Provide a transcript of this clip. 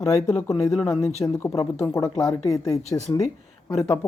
రైతులకు నిధులను అందించేందుకు ప్రభుత్వం కూడా క్లారిటీ అయితే ఇచ్చేసింది. మరి తప్ప.